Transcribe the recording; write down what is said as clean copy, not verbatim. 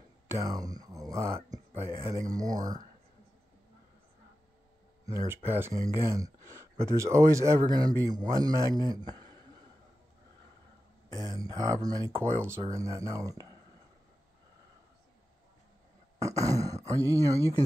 down a lot by adding more. And there's passing again. But there's always ever going to be one magnet and however many coils are in that node. Or, you know, you can